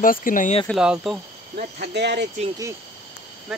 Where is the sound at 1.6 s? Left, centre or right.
Right.